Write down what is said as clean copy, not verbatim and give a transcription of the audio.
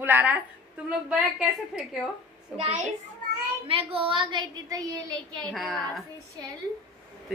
बुला रहा है। तुम लोग बैग कैसे फेंके हो? गाइस, मैं गोवा गई थी तो ये लेके आई थी वहाँ से शेल। तो।